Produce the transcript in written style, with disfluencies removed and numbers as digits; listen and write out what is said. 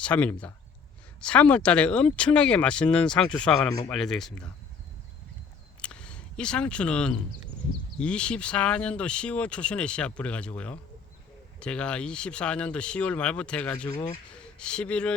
3일입니다. 3월달에 엄청나게 맛있는 상추 수확하는 법 알려드리겠습니다. 이 상추는 24년도 10월 초순에 씨앗 뿌려 가지고요. 제가 24년도 10월 말부터 해가지고 11월